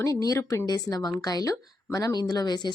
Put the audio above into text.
నీరు పిండేసిన వంకాయలు మనం ఇందులో.